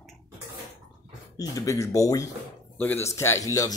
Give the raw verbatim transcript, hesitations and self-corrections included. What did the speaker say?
He's the biggest boy. Look at this cat. He loves